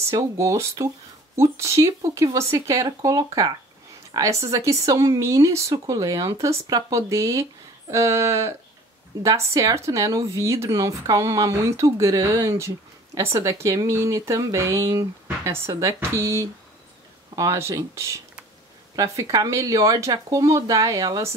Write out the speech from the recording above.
Seu gosto, o tipo que você quer colocar. Essas aqui são mini suculentas para poder dar certo, né, no vidro, não ficar uma muito grande. Essa daqui é mini também, essa daqui, ó, gente, para ficar melhor de acomodar elas.